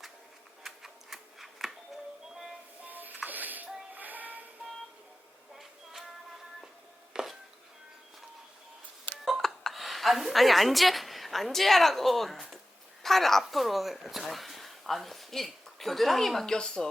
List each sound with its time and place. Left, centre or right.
0.6 s tick-tock: centre
2.3 s train: centre
2.8 s music: right
3.9 s child singing: right
5.5 s a sound: centre
7.1 s chopping: centre
9.2 s speech: centre
16.6 s speech: centre